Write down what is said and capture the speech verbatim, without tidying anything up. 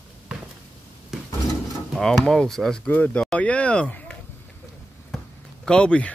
Almost. That's good, though. Oh, yeah. Kobe.